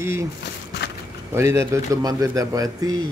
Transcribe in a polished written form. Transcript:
Ahorita estoy tomando esta pastilla.